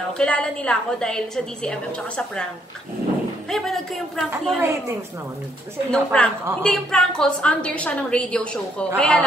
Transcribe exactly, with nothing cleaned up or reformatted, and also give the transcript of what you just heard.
Kilala nila ako dahil sa D Z M M tsaka sa prank. Ay, panood ko yung prank Ano niya. Ratings noon? Kasi Nung prank. Oo. Hindi, yung prank calls, under siya ng radio show ko. Kaya